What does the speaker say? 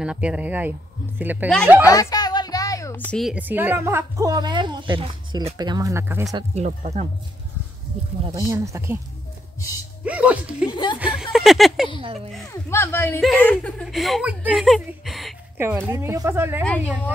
Una piedra de gallo. Si le pegamos en la cabeza. El gallo. Sí, sí. Ya lo vamos a comer, muchacho. Pero si le pegamos en la cabeza, lo pagamos. Y como la dueña no está aquí. Mamá, gritar. Cabalito. El niño pasó lejos.